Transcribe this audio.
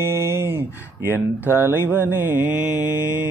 என் தலைவனே.